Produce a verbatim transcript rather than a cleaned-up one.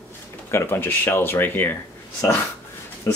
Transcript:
Got a bunch of shells right here. So this